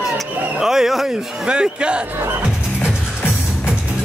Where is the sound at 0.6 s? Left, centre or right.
Centre.